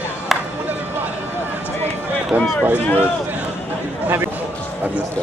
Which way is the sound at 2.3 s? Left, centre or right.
Right.